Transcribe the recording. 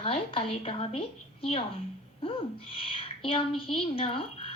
হয় তাহলে এটা হবে ইয়ম। ইয়ম হি ন।